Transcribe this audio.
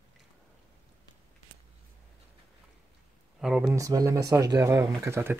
Alors بالنسبة le message d'erreur ما كتعطي.